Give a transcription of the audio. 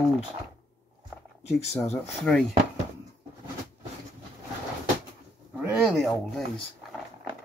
Old jigsaws at 3. Really old these.